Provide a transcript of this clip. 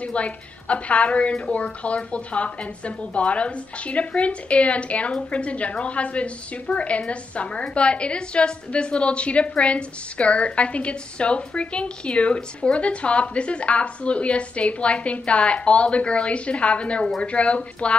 Do like a patterned or colorful top and simple bottoms. Cheetah print and animal print in general has been super in this summer, but it is just this little cheetah print skirt. I think it's so freaking cute. For the top, this is absolutely a staple I think that all the girlies should have in their wardrobe. Black.